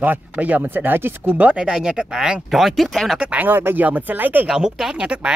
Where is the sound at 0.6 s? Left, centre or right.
Right.